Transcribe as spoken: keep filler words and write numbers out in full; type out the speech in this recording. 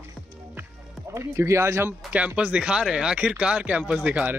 क्योंकि आज हम कैंपस दिखा रहे हैं, आखिरकार कैंपस दिखा रहे हैं।